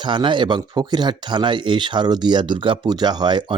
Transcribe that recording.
থানা এবং ফকিরহাট থানায় এই শারদীয়া দুর্গাপূজা হয়।